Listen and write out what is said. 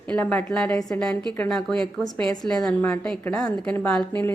ఇలా బట్టలు ఆరేసేయడానికి ఇక్కడ నాకు ఎక్కువ స్పేస్ లేదనమాట ఇక్కడ, అందుకని బాల్కనీలో.